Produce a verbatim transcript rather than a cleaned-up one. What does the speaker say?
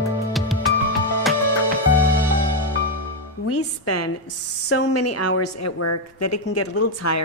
We spend so many hours at work that it can get a little tiring.